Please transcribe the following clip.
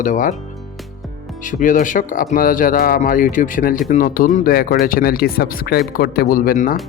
দেওয়ার। সুপ্রিয় দর্শক, আপনারা যারা আমার ইউটিউব চ্যানেলটিতে নতুন, দয়া করে চ্যানেলটি সাবস্ক্রাইব করতে ভুলবেন না।